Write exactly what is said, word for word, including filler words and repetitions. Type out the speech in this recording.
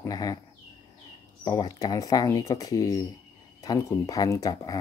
นะฮะ ประวัติการสร้างนี้ก็คือท่านขุนพันธ์กับ